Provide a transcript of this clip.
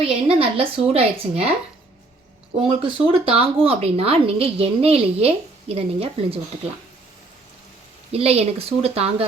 எண்ணெய் நல்லா சூடாயிடுச்சுங்க. உங்களுக்கு சூடு தாங்கும் அப்படின்னா நீங்கள் எண்ணெயிலேயே இதை நீங்கள் பிழிஞ்சு விட்டுக்கலாம். இல்லை எனக்கு சூடு தாங்க.